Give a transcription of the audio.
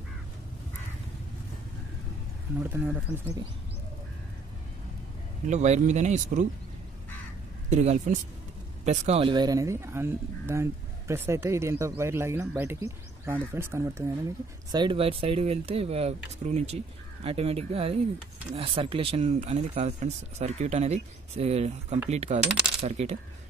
కనబడుతుంది కదా ఫ్రెండ్స్ మీకు. ఇందులో వైర్ మీదనే ఈ స్క్రూ తిరగాలి ఫ్రెండ్స్, ప్రెస్ కావాలి వైర్ అనేది. అండ్ దాని ప్రెస్ అయితే ఇది ఎంత వైర్ లాగినా బయటికి రాదు ఫ్రెండ్స్. కనబడుతుంది కదా మీకు. Side wire side వెళ్తే స్క్రూ నుంచి ఆటోమేటిక్గా అది సర్క్యులేషన్ అనేది కాదు ఫ్రెండ్స్, సర్క్యూట్ అనేది కంప్లీట్ కాదు సర్క్యూట్.